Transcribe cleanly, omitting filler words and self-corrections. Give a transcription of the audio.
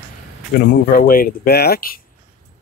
We're going to move our way to the back.